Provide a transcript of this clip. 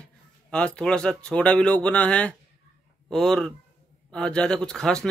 आज थोड़ा सा छोटा व्लॉग बना है और आज ज़्यादा कुछ खास नहीं।